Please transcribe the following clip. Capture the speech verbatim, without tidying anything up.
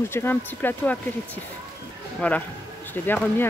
Je dirais un petit plateau apéritif. Voilà, je l'ai bien remis.